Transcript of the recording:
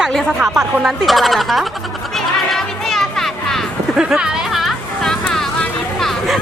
อยากเรียนสถาปัตย์คนนั้นติดอะไรเหรอคะ ติดคณะวิทยาศาสตร์ค่ะ สาขาอะไรคะ สาขาวานิชค่ะ